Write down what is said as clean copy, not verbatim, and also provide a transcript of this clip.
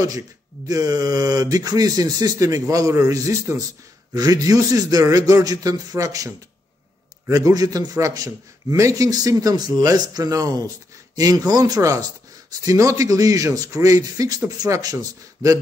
The decrease in systemic valvular resistance reduces the regurgitant fraction, making symptoms less pronounced. In contrast, stenotic lesions create fixed obstructions that